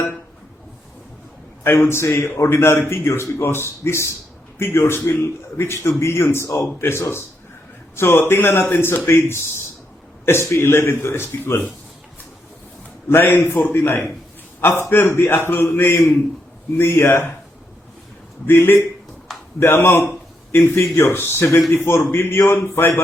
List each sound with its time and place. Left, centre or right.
1.6 s a man's voice: left
13.1 s a man's voice: left
18.4 s a man's voice: left